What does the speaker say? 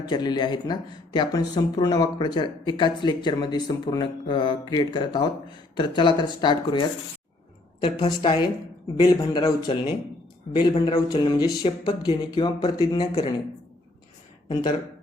विचारलेले आहेत ना, ते आपण संपूर्ण वाक्प्रचार एकाच लेक्चरमध्ये संपूर्ण क्रिएट करत आहोत. तर चला तर स्टार्ट करूयात. तर फर्स्ट आहे बेलभंडारा उचलणे. बेलभंडारा उचलणे म्हणजे शपथ घेणे किंवा प्रतिज्ञा करणे. नंतर.